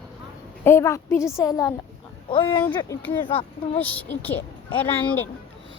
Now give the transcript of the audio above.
Eyvah, birisi elendi. Oyuncu 262 elendin.